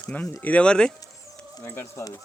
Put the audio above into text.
ఇది ఎవరిది? వెంకట స్వామి.